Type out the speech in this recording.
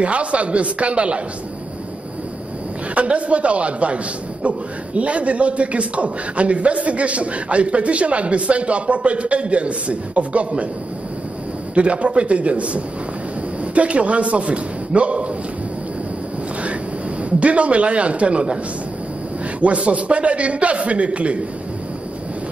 The House has been scandalized. And despite our advice, no, let the law take its course. An investigation, a petition has been sent to appropriate agency of government, to the appropriate agency. Take your hands off it. No. Dino Melaye and 10 others were suspended indefinitely.